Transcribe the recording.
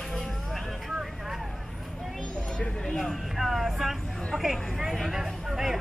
Okay.